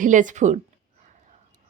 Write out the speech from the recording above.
Village food.